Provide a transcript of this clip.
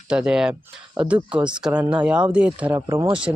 ಅದಕ್ಕೋಸ್ಕರ ನಾ ಯಾವುದೇ ಥರ ಪ್ರಮೋಷನ್.